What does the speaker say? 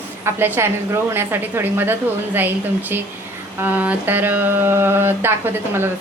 आपल्या channel grow होण्यासाठी थोडी मदत होऊन जाईल तुमची. तर दाखवते तुम्हाला.